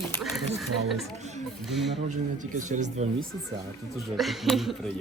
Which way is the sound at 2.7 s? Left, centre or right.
Right.